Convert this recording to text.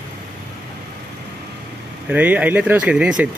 Pero hay letreros que tienen sentido.